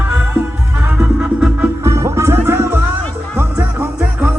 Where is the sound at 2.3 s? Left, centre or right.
Right.